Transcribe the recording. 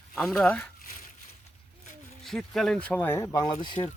আমরা শীতকালীন সময়ে বাংলাদেশের।